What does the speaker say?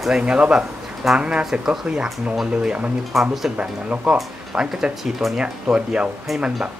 อะไรเงี้ยแล้วแบบล้างหน้าเสร็จก็คืออยากนอนเลยอ่ะมันมีความรู้สึกแบบนั้น แล้วก็อันก็จะฉีดตัวเนี้ยตัวเดียวให้มันแบบ